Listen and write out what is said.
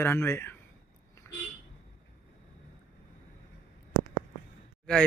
Runway.